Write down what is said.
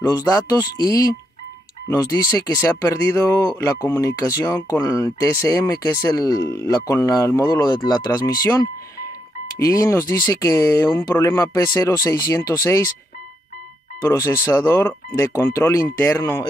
Los datos y nos dice que se ha perdido la comunicación con el TCM, que es el módulo de la transmisión. Y nos dice que un problema P0606, procesador de control interno.